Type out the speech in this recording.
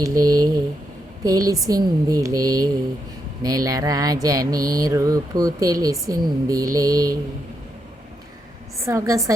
తెలిసిందిలే నెలరాజ నీ రూపు తెలిసిందిలే. సొగస.